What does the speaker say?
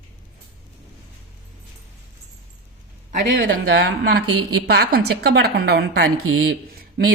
అదేవిధంగా మనకి ఈ పాకం చిక్కబడకుండా ఉండటానికి మీ